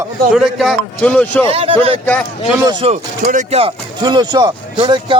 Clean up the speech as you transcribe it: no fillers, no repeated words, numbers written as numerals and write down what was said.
16 টাকা, 1600, 16 টাকা, 1600, 16 টাকা, 1600, 16 টাকা।